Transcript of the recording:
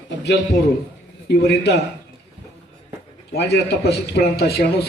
ಅಫ್ಜಲ್ಪುರ್ ಇವರಿಂದ ವಾಣಿಜ್ಯರತ್ನ ಪ್ರಶಸ್ತಿ ಪಡೆದಂಥ ಶರಣು.